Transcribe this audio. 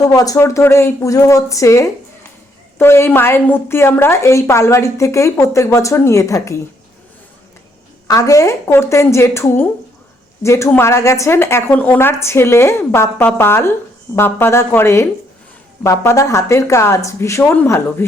বছর ধরে এই পুজো হচ্ছে, তো এই মায়ের মূর্তি আমরা এই পালবাড়ির থেকেই প্রত্যেক বছর নিয়ে থাকি। আগে করতেন জেঠু, জেঠু মারা গেছেন, এখন ওনার ছেলে বাপ্পা পাল, বাপ্পাদা করেন। বাপ্পাদার হাতের কাজ ভীষণ ভালো।